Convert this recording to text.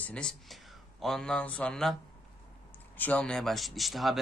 Ondan sonra şey olmaya başladı. İşte haber.